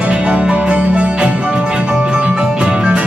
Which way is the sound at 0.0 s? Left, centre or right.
Right.